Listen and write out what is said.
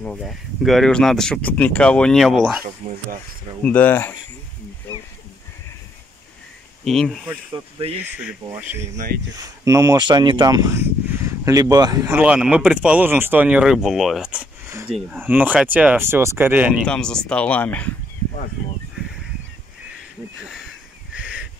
Ну да. Говорю, надо, чтобы тут никого не было. Чтоб мы завтра утром пошли, никого тут не было. И... Ну, хоть кто-то да есть, судя по машине, на этих. Ну, может, они там либо... Ладно, мы предположим, что они рыбу ловят. Где-нибудь. Но хотя все скорее они там за столами. Возможно.